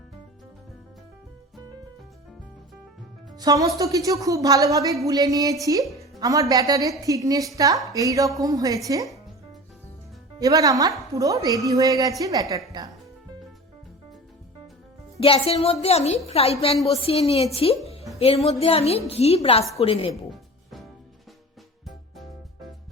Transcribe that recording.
সমস্ত কিছু খুব ভালোভাবে গুলে নিয়েছি। আমার ব্যাটারের থিকনেসটা এই রকম হয়েছে। এবার আমার পুরো রেডি হয়ে গেছে ব্যাটারটা। গ্যাসের মধ্যে আমি ফ্রাই প্যান বসিয়ে নিয়েছি। এর মধ্যে আমি ঘি ব্রাশ করে নেব।